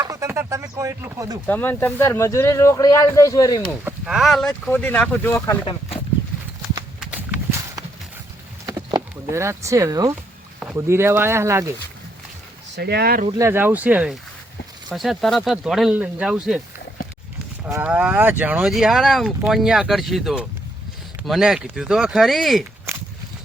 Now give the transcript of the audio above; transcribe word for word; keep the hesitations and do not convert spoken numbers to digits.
નાખું તમ તાર તમે કોઈ એટલું ખોદું. તમને તમ તાર મજૂરી રોકડી આલી દઈશ વરી હું. હા, લજ ખોદી નાખું, જુઓ ખાલી તમે. ખોદેરા જ છે હવે હો, ખોદી રહેવા આયા લાગે. સડ્યા રોટલા જાવ છે હવે, પછી તરત જ દોડીને જાવ છે. આ જણોજી હારા કોન્યા કરશી તો મને કીધું તો ખરી.